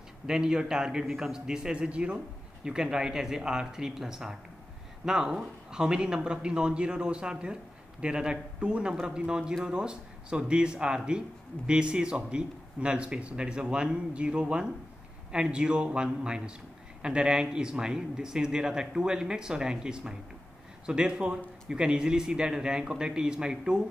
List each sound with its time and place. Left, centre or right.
0.3 s a man's voice: centre